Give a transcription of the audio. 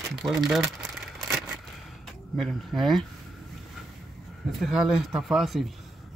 Como pueden ver, miren, Este jale está fácil.